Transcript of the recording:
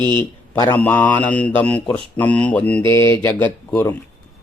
పరమానందం కృష్ణం వందే జగద్గురుం.